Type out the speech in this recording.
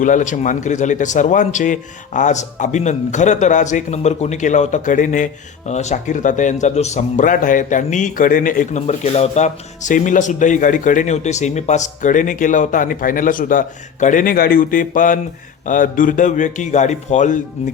गुलालाचे मानकरी झाले, त्या सर्वांचे आज अभिनंदन. खरं तर आज एक नंबर कोणी केला होता? कडेने. शाकीर तात्या यांचा जो सम्राट आहे, त्यांनी कडेने एक नंबर केला होता. सेमीला सुद्धा ही गाडी कडेने होते, सेमी पास कडेने केला होता आणि फायनलला सुद्धा कडेने गाडी होती. पण दुर्दैव की गाडी फॉल.